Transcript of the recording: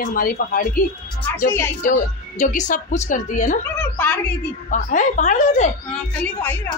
हमारी पहाड़ की जो कि सब कुछ करती है ना। पहाड़ गई थी। है पहाड़ गए थे? हाँ, कल ही तो आई।